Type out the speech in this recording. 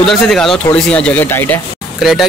उधर से दिखा दो, थोड़ी सी यहाँ जगह टाइट है। क्रेटा।